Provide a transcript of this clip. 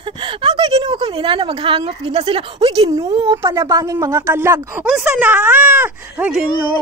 Ako'y Ginoo ko inana maghangop gid na sila. Uy Ginoo, panabanging mga kalag. Unsa na ah? Ay Ginoo.